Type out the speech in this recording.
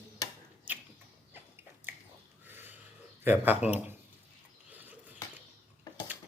แซ่บคักเนาะ